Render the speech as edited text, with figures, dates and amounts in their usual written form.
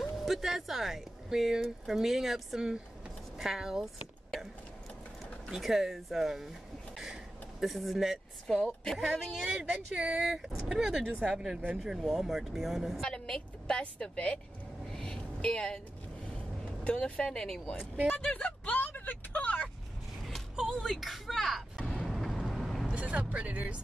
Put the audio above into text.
But that's all right. We are meeting up some pals because this is Annette's fault. We're having an adventure. I'd rather just have an adventure in Walmart, to be honest. Gotta make the best of it and don't offend anyone. There's a bomb in the car! Holy crap! This is how predators